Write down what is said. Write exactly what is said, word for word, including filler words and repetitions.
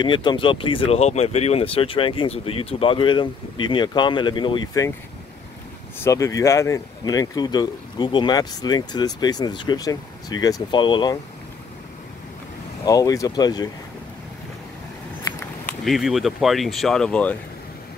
Give me a thumbs up, please. It'll help my video in the search rankings with the YouTube algorithm. Leave me a comment. Let me know what you think. Sub if you haven't. I'm gonna include the Google Maps link to this place in the description so you guys can follow along. Always a pleasure. Leave you with a parting shot of a